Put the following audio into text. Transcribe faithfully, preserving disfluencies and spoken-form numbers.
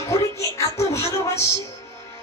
ঠাকুরকে এত ভালোবাসে।